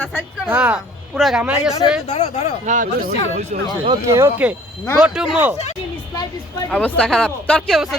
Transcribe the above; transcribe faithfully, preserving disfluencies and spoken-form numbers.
হ্যাঁ, পুরা ঘামায় গেছে। হ্যাঁ, okay okay, go to মো। অবস্থা খারাপ। তোর কি অবস্থা?